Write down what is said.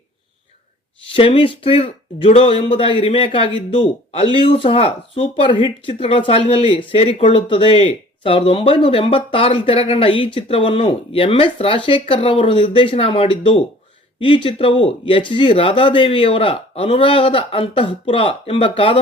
ಶಮಿಸ್ಟ್ರಿರ್ judo ಎಂಬುದಾಗಿ remake ಆಗಿದ್ದು, ಅಲ್ಲಿಯೂ ಸಹ ಸೂಪರ್ ಹಿಟ್ ಚಿತ್ರಗಳ ಸಾಲಿನಲ್ಲಿ ಸೇರಿಕೊಳ್ಳುತ್ತದೆ. 1986ರಲ್ಲಿ ತೆರೆಕಂಡ ಈ ಚಿತ್ರವನ್ನು MS Rajashekhar ರವರು ನಿರ್ದೇಶನ ಮಾಡಿದ್ದು, ಈ ಚಿತ್ರವು HG ರಾಧಾದೇವಿಯವರ ಅನುರಾಗದ ಅಂತಃಪುರ ಎಂಬ.